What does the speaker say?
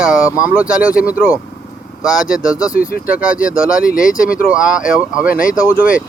મામલો ચાલ્યો છે મિત્રો. તો આ જે 10-10, 20-20% જે દલાલી લે છે મિત્રો, આ હવે નહીં થવું જોઈએ.